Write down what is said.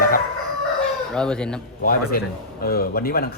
ครับ 100%ครับ 100%เออวันนี้วันอังคาร